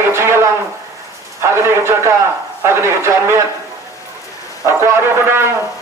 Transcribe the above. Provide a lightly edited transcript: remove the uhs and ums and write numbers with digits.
Ka jingïalang ha kane ka jaka, ha kane ka janmiet. Nga kwah ruh ban ong.